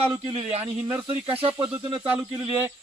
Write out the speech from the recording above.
चालू केलेली आहे आणि ही नर्सरी कशा पद्धतीने चालू केलेली आहे.